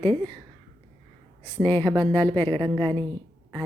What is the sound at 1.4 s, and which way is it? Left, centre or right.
Speech, centre.